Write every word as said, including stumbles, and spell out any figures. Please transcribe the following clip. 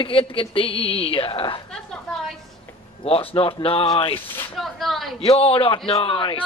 That's not nice. What's not nice? It's not nice. You're not It's nice.